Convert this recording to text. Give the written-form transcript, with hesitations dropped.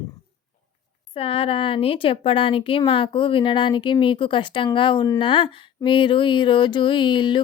Sir అని చెప్పడానికి మాకు వినడానికి మీకు కష్టంగా ఉన్నా మీరు ఈరోజు ఈ ఇల్లు.